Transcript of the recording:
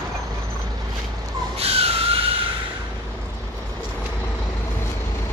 (no speech)